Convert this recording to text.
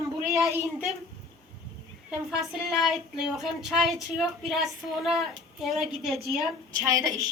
Buraya indim. Hem fasulye ayıtlıyor hem çay içiyor. Biraz sonra eve gideceğim. Çayı da iç.